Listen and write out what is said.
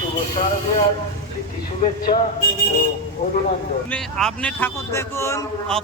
শুভ শারদীয়ার প্রীতি শুভেচ্ছা ও অভিনন্দন। আপনি ঠাকুর দেখুন।